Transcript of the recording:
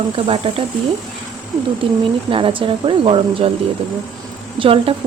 লঙ্কা বাটাটা দিয়ে 2-3 মিনিট নাড়াচাড়া করে গরম জল দিয়ে দেবো। জলটা।